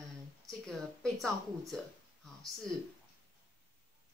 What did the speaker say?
这个被照顾者，是。